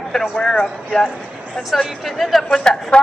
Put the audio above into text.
Been aware of yet. And so you can end up with that.